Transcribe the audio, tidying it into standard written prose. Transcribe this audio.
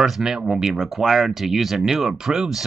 Earthmint will be required to use a new approved